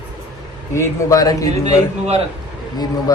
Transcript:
Eid Mubarak, Eid Mubarak. Eid Mubarak. Eid Mubarak.